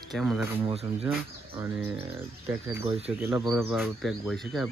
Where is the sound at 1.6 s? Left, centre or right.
Centre.